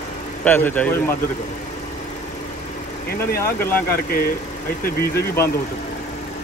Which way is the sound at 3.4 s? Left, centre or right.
Centre.